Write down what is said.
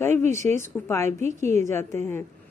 कई विशेष उपाय भी किए जाते हैं।